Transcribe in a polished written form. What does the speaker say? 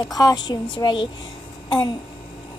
Costumes ready, and.